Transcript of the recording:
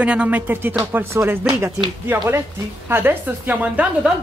A non metterti troppo al sole, sbrigati. Diavoletti, adesso stiamo andando dal